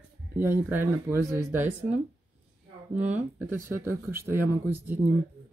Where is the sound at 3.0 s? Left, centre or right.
Centre.